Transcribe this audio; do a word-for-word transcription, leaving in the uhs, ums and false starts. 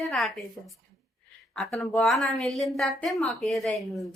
రాటేసేస్తాం. అతను బోనం వెళ్ళిన తర్వాతే మాకు ఏదైనా.